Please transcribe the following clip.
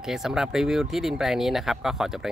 โอเคสำหรับรีวิวที่ดินแปลงนี้นะครับก็ขอจบ